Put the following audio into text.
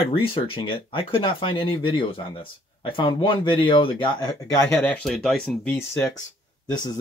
Researching it, I could not find any videos on this. I found one video, a guy had actually a Dyson V6. This is